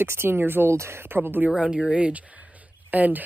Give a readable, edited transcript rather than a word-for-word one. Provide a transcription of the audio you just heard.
16 years old, probably around your age, and